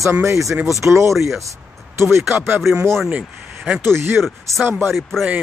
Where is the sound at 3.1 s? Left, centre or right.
Right.